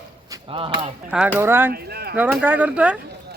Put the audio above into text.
हा गौरांग, गौरांग काय करतोय?